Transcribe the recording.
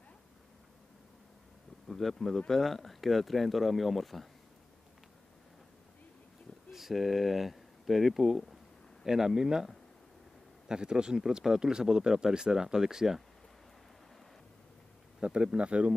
Βλέπουμε εδώ πέρα και τα τρία είναι τώρα ομοιόμορφα. Σε περίπου ένα μήνα θα φυτρώσουν οι πρώτες πατατούλες από εδώ πέρα, από τα αριστερά, από τα δεξιά. Θα πρέπει να αφαιρούμε.